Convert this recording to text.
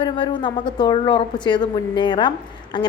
വരൂ, നമുക്ക് തൊഴിലുറപ്പ് ചെയ്ത് മുന്നേറാം. അങ്ങനെ.